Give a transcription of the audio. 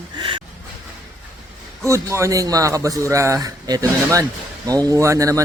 Good morning mga kabasura. Eto na naman, mangunguha na naman.